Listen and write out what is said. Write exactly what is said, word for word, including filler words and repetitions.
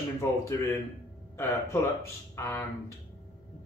Involved doing uh, pull-ups and